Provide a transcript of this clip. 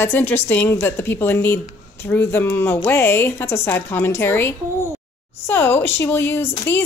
That's interesting that the people in need threw them away. That's a sad commentary. So she will use these.